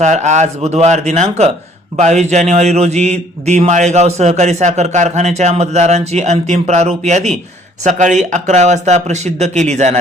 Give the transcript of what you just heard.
आज बुधवार दिनांक 22 जानेवारी रोजी दी माळेगाव सहकारी साखर कारखान्याच्या मतदारांची अंतिम प्रारूप यादी सकाळी 11 वाजता प्रसिद्ध केली जाणार.